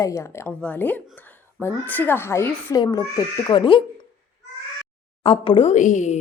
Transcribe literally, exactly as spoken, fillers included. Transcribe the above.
అయ్యా అవ్వాలి. మంచిగా హై ఫ్లేమ్లో పెట్టుకొని అప్పుడు ఈ.